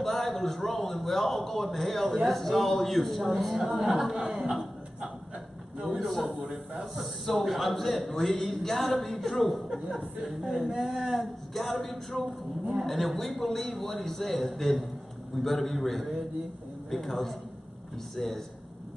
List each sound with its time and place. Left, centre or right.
0.0 s a man's voice: centre
3.7 s speech: centre
5.9 s a man's voice: centre
6.3 s a man's voice: right
6.7 s a man's voice: centre